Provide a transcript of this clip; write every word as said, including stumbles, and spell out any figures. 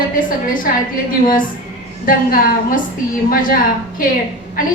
ते सगळे शाळेतले दिवस, दंगा, मस्ती, मजा, खेळ आणि.